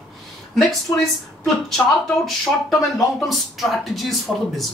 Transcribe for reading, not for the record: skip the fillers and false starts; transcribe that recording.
Next one is to chart out short-term and long-term strategies for the business.